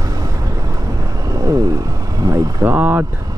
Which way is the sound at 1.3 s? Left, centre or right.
Right.